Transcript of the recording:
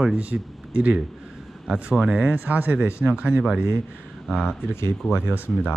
21일 아트원의 4세대 신형 카니발이 이렇게 입고가 되었습니다.